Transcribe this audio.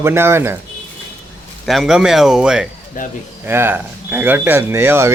બનાવે ને તેમ ગમે આવું હોય. ડાબી. હા, કઈ ઘટે જ નહીં એવા.